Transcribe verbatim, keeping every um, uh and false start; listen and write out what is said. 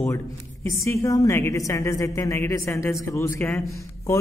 इसी का हम नेगेटिव सेंटेंस देखते हैं। नेगेटिव सेंटेंस के रूल्स क्या हैं? कोई।